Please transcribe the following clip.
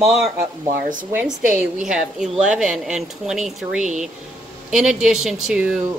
Wednesday, we have 11 and 23, in addition to